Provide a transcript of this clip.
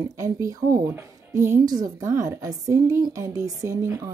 And behold, the angels of God ascending and descending on